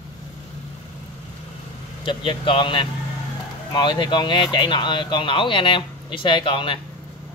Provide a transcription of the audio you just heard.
Chụp giật còn nè. Mồi thì còn nghe chạy nọ còn nổ nha anh em. IC còn nè.